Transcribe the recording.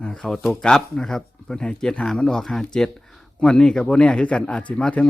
เข้าตัวกลับนะครับ เพิ่นให้ 75 มันออก 57 งวดนี้ก็บ่แน่คือกัน อาจสิมาถึง